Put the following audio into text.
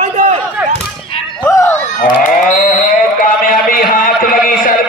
कामयाबी हाथ लगी सर।